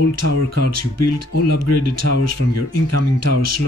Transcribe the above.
All tower cards you build, all upgraded towers from your incoming tower slot.